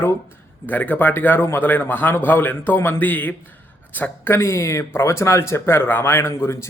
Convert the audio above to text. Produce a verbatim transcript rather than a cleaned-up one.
గరికపాటి గారు మొదలైన మహానుభావులు ఎంతోమంది చక్కని ప్రవచనాలు చెప్పారు రామాయణం గురించి.